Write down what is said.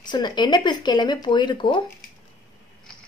So எண்ணெய் பிசுக்கு எல்லாமே போயிருக்கும்.